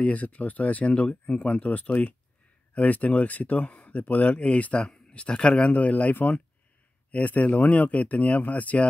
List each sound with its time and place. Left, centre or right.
0.0 s speech: left